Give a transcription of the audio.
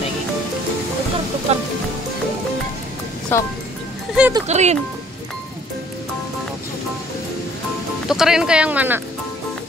Tuker, tuker. Sok. Tukerin. Tukerin ke yang mana?